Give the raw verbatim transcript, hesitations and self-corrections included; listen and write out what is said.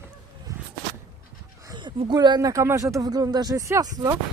W ogóle na kamerze to wygląda, że jest jasno.